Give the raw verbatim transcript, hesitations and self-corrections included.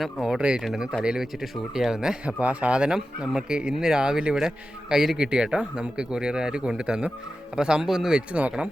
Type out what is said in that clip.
Order ചെയ്തിട്ടുണ്ടെന്ന് തലയിൽ വെച്ചിട്ട് ഷൂട്ട് ചെയ്യാവുന്നത്. അപ്പോൾ ആ സാധനം നമുക്ക് ഇന്ന് രാവിലെ ഇവിടെ കയ്യിൽ കിട്ടി കേട്ടോ. നമുക്ക് കൊറിയറുകാർ കൊണ്ടു തന്നു. അപ്പോൾ സംഭവം ഒന്ന് വെച്ച് നോക്കണം.